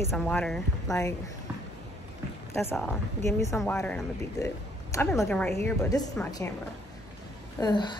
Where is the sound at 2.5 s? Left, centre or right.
Centre.